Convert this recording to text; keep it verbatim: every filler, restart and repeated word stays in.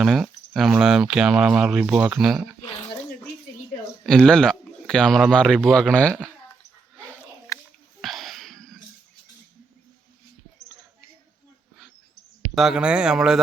ആണ് നമ്മളെ ക്യാമറമാൻ റിബു ആക്കണ്. ഇല്ലല്ല, ക്യാമറമാൻ റിബു ആക്കണ്. ഇതാക്കണ് നമ്മള്.